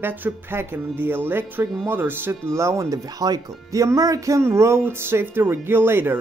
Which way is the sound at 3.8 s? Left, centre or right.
Right.